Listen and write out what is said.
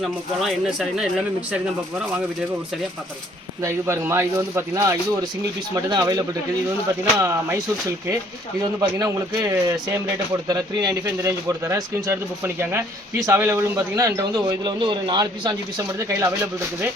நம்ம போகலாம். என்ன சாரினா எல்லாமே மிக்ஸ் சாரி தான் பார்க்க போகிறோம். வாங்க, வீடியோ ஒரு சாரியாக பார்த்துடலாம். இந்த இது பாருங்கம்மா. இது வந்து பார்த்தீங்கன்னா இது ஒரு சிங்கிள் பீஸ் மட்டும் தான் அவைலபிள் இருக்குது. இது வந்து பார்த்தீங்கன்னா மைசூர் சில்க்கு. இது வந்து பார்த்தீங்கன்னா உங்களுக்கு சேம் ரேட்டை போட்டு தரேன். 395 இந்த ரேஞ்ச் போட்டு தரேன். ஸ்க்ரீன்ஷாட் எடுத்து புக் பண்ணிக்கோங்க. பீஸ் அவைலபிள்னு பார்த்தீங்கன்னா என்கிட்ட வந்து இதில் வந்து ஒரு நாலு பீஸ், அஞ்சு பீஸ் மட்டும் தான் கையில் அவைலபிள் இருக்குது.